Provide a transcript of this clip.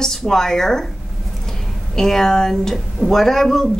Wire, and what I will